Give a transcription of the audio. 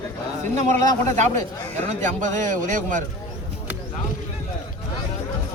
சின்ன முறையில் தான் கொண்டு சாப்பிடு. 250 உதயகுமார்.